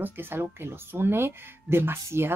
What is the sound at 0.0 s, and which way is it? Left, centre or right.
Speech, right.